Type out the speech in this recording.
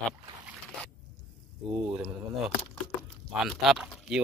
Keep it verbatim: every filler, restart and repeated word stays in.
Uh, teman-teman tuh. Mantap jiwa.